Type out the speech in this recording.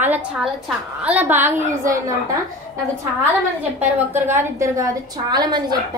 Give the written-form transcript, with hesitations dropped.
చాలా చాలా చాలా బాగా యూజ్ అయిందంట. నాకు చాలా మంది చెప్పారు, ఒక్కరు కాదు ఇద్దరు కాదు, చాలా మంది చెప్పారు.